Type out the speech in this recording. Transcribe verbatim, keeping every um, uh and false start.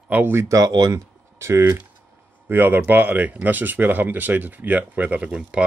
I'll lead that on to the other battery, and this is where I haven't decided yet whether to go in